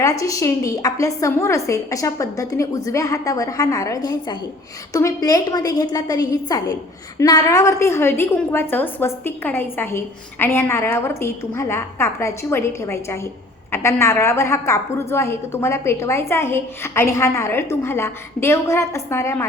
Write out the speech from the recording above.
नारळाची शेंडी आपल्या समोर असेल अशा पद्धतीने उजव्या हातावर हा नारळ घ्यायचा आहे. तुम्ही प्लेटमध्ये घेतला तरीही चालेल. नारळावरती हळदी कुंकवाचं स्वस्तिक काढायचं आहे आणि या नारळावरती तुम्हाला कापराची वडी ठेवायची आहे. आता नारळावर हा कापूर जो आहे तो तुम्हाला पेटवायचा आहे आणि हा नारळ तुम्हाला देवघरात असणाऱ्या.